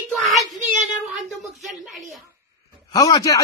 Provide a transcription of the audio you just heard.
توحشني أنا، روح عند أمك سلم عليها. هو جاي.